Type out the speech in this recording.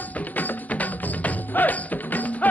(no speech)